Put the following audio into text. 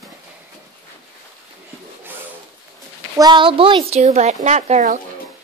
Well, boys do, but not girls.